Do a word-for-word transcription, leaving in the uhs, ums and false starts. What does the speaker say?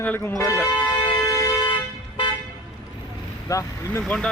எங்களுக்கு முதல்ல. இந்தா இன்னும் கொண்டா.